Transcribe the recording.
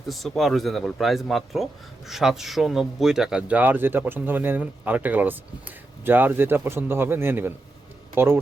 Super reasonable price, মাত্র 790 টাকা। যার যেটা পছন্দ হবে নিয়ে নেবেন। আরেকটা কালার আছে, যার যেটা পছন্দ হবে নিয়ে নেবেন। পরবর্তী।